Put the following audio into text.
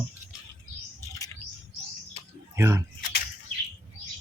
Yan.